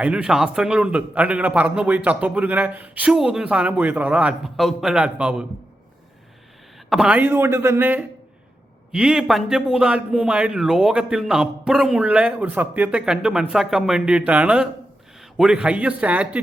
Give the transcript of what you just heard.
അതിനും ശാസ്ത്രങ്ങളുണ്ട്. അതുകൊണ്ട് ഇങ്ങനെ പറന്നു പോയി ചത്തപ്പൂരിങ്ങനെ ഷൂ എന്നൊരു സാധനം പോയി അത്ര. അത് ആത്മാവല്ല ആത്മാവ്. അപ്പം ആയതുകൊണ്ട് തന്നെ ഈ പഞ്ചഭൂതാത്മകമായ ലോകത്തിൽ നിന്ന് അപ്പുറമുള്ള ഒരു സത്യത്തെ കണ്ട് മനസ്സിലാക്കാൻ വേണ്ടിയിട്ടാണ് ഒരു ഹയ്യസ്റ്റ്.